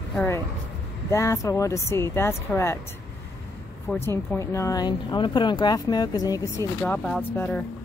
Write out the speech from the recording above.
All right, that's what I wanted to see. That's correct. 14.9. I want to put it on graph mode because then you can see the dropouts better.